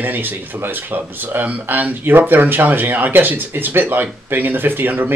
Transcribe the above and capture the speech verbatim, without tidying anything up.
In any season for most clubs, um, and you're up there and challenging. I guess it's it's a bit like being in the fifteen hundred.